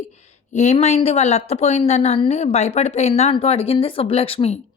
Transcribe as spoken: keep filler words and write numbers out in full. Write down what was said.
ఏమైంది, వాళ్ళ అత్త పోయిందని అన్ని భయపడిపోయిందా అంటూ అడిగింది సుబ్బలక్ష్మి.